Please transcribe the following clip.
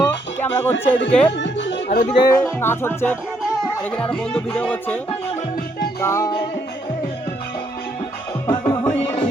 Camera করছে এদিকে, আর ওদিকে নাচ হচ্ছে, আর এখানে একটা বন্ধু ভিডিও করছে। তা।